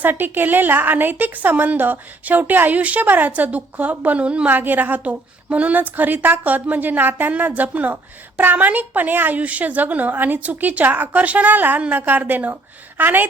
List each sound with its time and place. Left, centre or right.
0.0 s a woman's voice: right